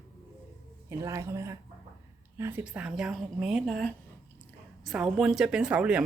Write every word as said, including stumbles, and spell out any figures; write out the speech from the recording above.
เห็นลายเขาไหมคะ หน้าสิบสามยาวหกเมตรนะคะ เสาบนจะเป็นเสาเหลี่ยม